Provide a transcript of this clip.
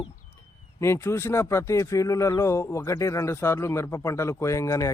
నేను చూసిన ప్రతి ఫీల్డులలో 1-2 సార్లు మిరప పంటలు కోయంగానే.